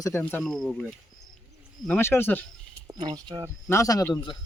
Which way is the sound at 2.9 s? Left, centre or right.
Right.